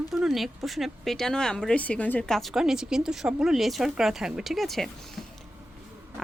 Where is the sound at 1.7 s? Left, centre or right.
Left.